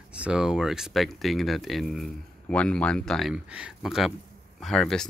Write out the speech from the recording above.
So we're expecting that in 1 month time, maka-harvest.